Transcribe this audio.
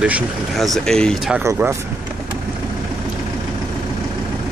It has a tachograph.